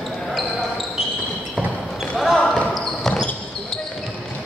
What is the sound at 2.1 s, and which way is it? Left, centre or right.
Basketball bounce, centre.